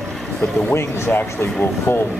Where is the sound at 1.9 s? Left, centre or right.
Left.